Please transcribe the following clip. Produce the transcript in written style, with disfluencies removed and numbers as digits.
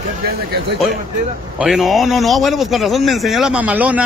¿Qué piensa que soy mentira? Oye, no, bueno, pues con razón me enseñó la mamalona.